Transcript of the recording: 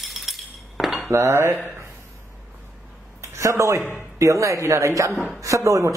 Đấy. Sấp đôi, tiếng này thì là đánh chẵn, sấp đôi.